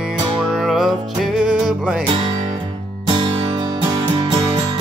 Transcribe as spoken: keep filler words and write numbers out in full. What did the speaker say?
Your love to blame.